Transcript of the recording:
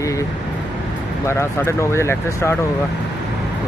हमारा 9:30 बजे lecture start होगा।